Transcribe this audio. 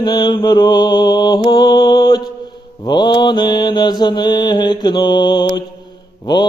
Не вмруть, вони не зникнуть.